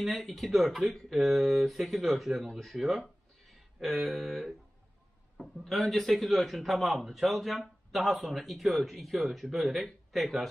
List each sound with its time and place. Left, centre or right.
0.0 s a man's voice: centre